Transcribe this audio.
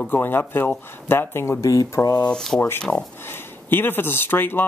Going uphill, that thing would be proportional. Even if it's a straight line.